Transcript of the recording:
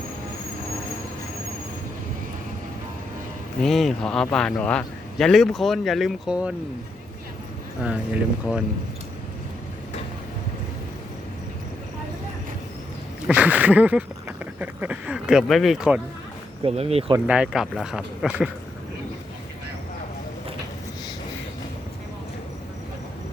นี่ผอ.ป่านบอกว่าอย่าลืมคน อย่าลืมคน อย่าลืมคน เกือบไม่มีคน เกือบไม่มีคนได้กลับแล้วครับ